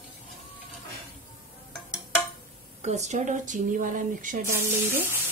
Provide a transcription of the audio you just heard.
Custard और चीनी वाला मिक्सचर डाल लेंगे।